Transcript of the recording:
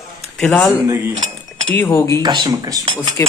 फिलहाल टी होगी, कश्मकश। उसके।